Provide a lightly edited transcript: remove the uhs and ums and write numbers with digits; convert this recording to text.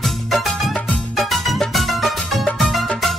(no speech)